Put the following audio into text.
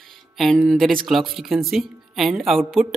and there is clock frequency and output.